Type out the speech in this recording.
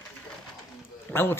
I will.